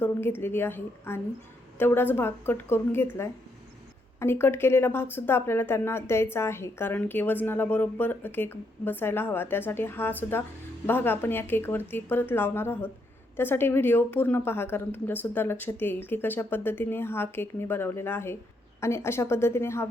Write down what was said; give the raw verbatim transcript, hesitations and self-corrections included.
करून घेतलेली आहे आणि तेवढाच भाग कट करून घेतला आहे. आणि कट केलेला भागसुद्धा आपल्याला त्यांना द्यायचा आहे, कारण की वजनाला बरोबर केक बसायला हवा. त्यासाठी हा सुद्धा भाग आपण या केकवरती परत लावणार आहोत. त्यासाठी व्हिडिओ पूर्ण पहा, कारण तुमच्यासुद्धा लक्षात येईल की कशा पद्धतीने हा केक मी बनवलेला आहे. आणि अशा पद्धतीने हा.